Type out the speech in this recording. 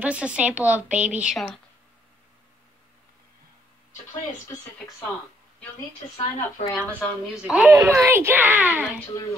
Give us a sample of Baby Shark. To play a specific song, you'll need to sign up for Amazon Music. Oh my God! Like to learn